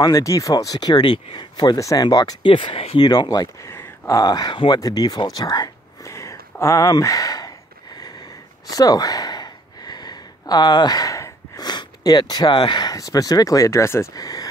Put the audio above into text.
On the default security for the sandbox if you don't like what the defaults are. It specifically addresses